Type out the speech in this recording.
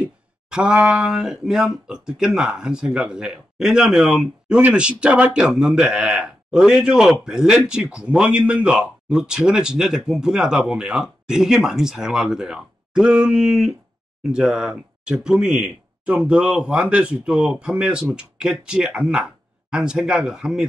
팔면 어떻겠나 한 생각을 해요. 왜냐면 여기는 십자밖에 없는데 의외적으로 밸런스 구멍 있는 거 최근에 진짜 제품 분해하다 보면 되게 많이 사용하거든요. 그런 이제 제품이 좀 더 호환될 수 있도록 판매했으면 좋겠지 않나 한 생각을 합니다.